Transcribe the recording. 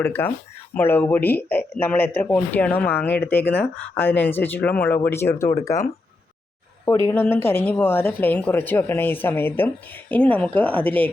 കൊടുക്കാം. മുളക് പൊടി നമ്മൾ എത്ര ക്വാണ്ടിറ്റിയാണോ മാങ്ങ എടുത്തേക്കുന്നത് അതിനനുസരിച്ചുള്ള മുളക് പൊടി ചേർത്ത് കൊടുക്കാം. പൊടികളൊന്നും കരിഞ്ഞു പോകാതെ ഫ്ലെയിം കുറച്ച് വെക്കണം ഈ സമയത്തും. ഇനി നമുക്ക് അതിലേക്ക്.